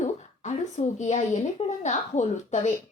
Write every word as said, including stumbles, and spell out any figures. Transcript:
ಅಡುಸೋಗೆಯ ಎಲೆಗಳನ್ನು ಹೋಲುತ್ತವೆ.